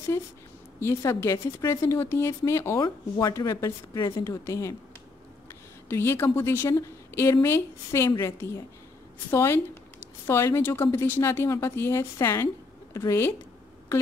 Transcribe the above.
ये सब gases present होती हैं इसमें और water vapours present होते हैं। तो ये कंपोजिशन एयर में सेम रहती है। सॉइल में जो कंपोजिशन आती है हमारे पास ये है सैंड, रेत,